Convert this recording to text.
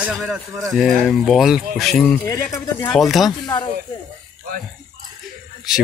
ये ball pushing fall था।